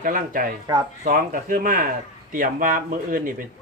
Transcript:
กำลังใจ ครับ สองก็คือมาเตรียมว่ามื้ออื่นนี่ไป